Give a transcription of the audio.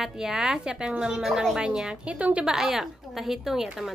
Ya, siapa yang menang banyak? Hitung coba, ayo. Kita hitung ya, teman.